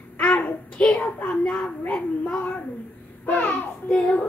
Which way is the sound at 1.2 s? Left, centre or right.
Left.